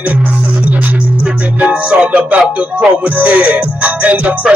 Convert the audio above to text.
It's all about the growing head and the fresh.